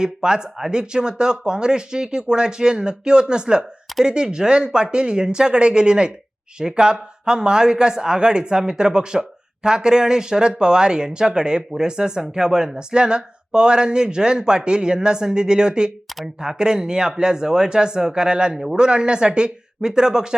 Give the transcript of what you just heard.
ही 5 अधिकची मतं काँग्रेसची की कुणाची हे नक्की होत नसलं तरी ती जयंत पाटील यांच्याकडे गेली नाहीत. शेकाप हा महाविकास आघाडीचा मित्रपक्ष. ठाकरे आणि शरद पवार यांच्याकडे पुरेसं संख्याबळ नसल्यानं पवारांनी जयंत पाटील यांना संधी दिली होती. पण ठाकरेंनी आपल्या जवळच्या सहकाऱ्याला निवडून आणण्यासाठी मित्रपक्ष.